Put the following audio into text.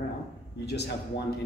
You just have one.